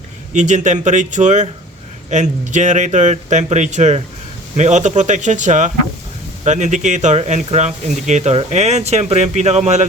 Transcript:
Engine temperature and generator temperature. May auto protection siya, run indicator and crank indicator. And syempre, yung pinakamahalaga